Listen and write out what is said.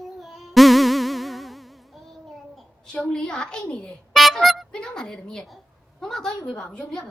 ယုံလေးကအိတ်နေတယ်ဟုတ်လားဘယ်နောက်မှလဲသမီးရဲ့မမသွားယူပေးပါဦးယုံလေးက။